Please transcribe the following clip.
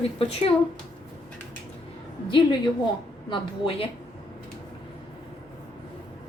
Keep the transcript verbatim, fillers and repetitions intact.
Відпочило. Ділю його на двоє.